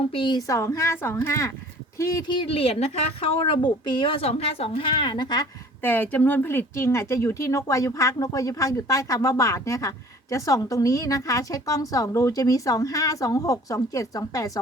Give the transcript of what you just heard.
ปี 2525 ที่เหรียญนะคะเขาระบุปีว่า 2525 นะคะ แต่จำนวนผลิตจริงอ่ะจะอยู่ที่นกวายุพักนกวายุพักอยู่ใต้คำว่าบาทเนี่ยค่ะ จะส่องตรงนี้นะคะ ใช้กล้องส่องดูจะมี 25 26 27 28